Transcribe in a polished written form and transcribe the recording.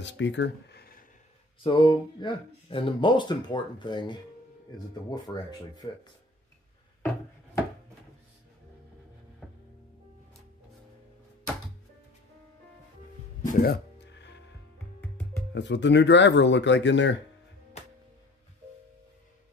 Speaker. So yeah, and the most important thing is that the woofer actually fits. So yeah, that's what the new driver will look like in there.